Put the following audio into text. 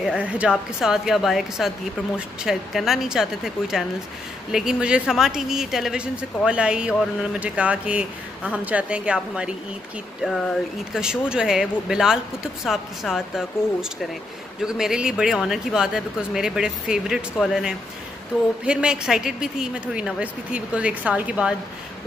हिजाब के साथ या अबाया के साथ ये प्रमोशन शायद करना नहीं चाहते थे कोई चैनल्स, लेकिन मुझे समा टीवी टेलीविज़न से कॉल आई और उन्होंने मुझे कहा कि हम चाहते हैं कि आप हमारी ईद का शो जो है वो बिलाल कुतुब साहब के साथ को होस्ट करें, जो कि मेरे लिए बड़े ऑनर की बात है because मेरे बड़े फेवरेट स्कॉलर हैं। तो फिर मैं एक्साइटेड भी थी, मैं थोड़ी नर्वस भी थी because एक साल के बाद।